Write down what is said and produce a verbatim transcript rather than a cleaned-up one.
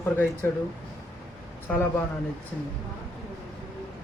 సూపర్గా ఇచ్చాడు. చాలా బాగా నచ్చింది.